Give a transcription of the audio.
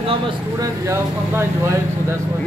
I'm a student, yeah, I'm not enjoying, so that's why.